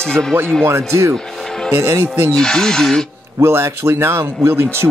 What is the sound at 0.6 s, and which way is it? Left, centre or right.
A man's voice, right.